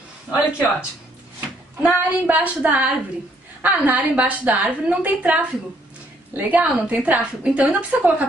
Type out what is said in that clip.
Olha que ótimo. Na área embaixo da árvore. Ah, na área embaixo da árvore não tem tráfego. Legal, não tem tráfego. Então, não precisa colocar